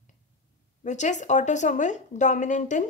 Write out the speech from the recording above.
which is autosomal dominant in